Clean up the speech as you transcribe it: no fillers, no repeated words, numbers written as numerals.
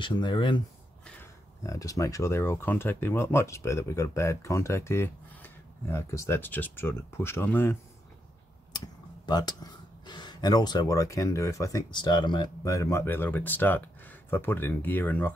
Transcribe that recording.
They're in. Just make sure they're all contacting well. It might just be that we've got a bad contact here, because that's just sort of pushed on there. And also what I can do, if I think the starter motor might be a little bit stuck, if I put it in gear and rock